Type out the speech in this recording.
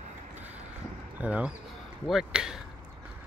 You know, work.